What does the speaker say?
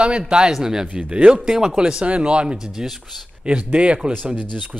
Fundamentais na minha vida. Eu tenho uma coleção enorme de discos, herdei a coleção de discos.